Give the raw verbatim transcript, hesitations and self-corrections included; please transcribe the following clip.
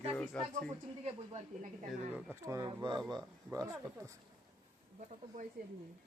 কীভাবে কাটছি। পশ্চিম দিকে বলবো আর কি, নাকি? এই দেখো, কাস্টমারের বাবা ব্রাশ করতেছে। বটা তো বয়স এমনি।